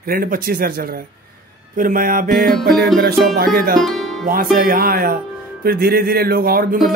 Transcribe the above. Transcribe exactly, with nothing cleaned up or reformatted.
Rent पच्चीस हज़ार चल रहा है। फिर मैं यहाँ पे पहले मेरा शॉप आगे था, वहाँ से यहाँ आया, फिर धीरे धीरे लोग और भी मतलब।